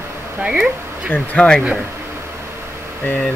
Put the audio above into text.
Tiger? And Tiger. And